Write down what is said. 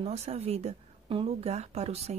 Nossa vida um lugar para o Senhor.